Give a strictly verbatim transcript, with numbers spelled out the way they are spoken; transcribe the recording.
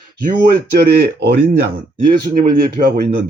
유월절의 어린 양은 예수님을 예표하고 있는데.